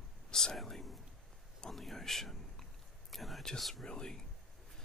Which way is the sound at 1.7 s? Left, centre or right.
Centre.